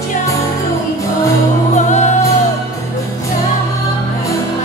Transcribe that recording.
Jantungku.